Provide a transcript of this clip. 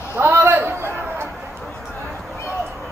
Dale.